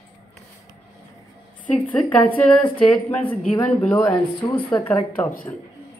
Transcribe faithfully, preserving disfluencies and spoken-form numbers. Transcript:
Six, consider statements given below and choose the correct option.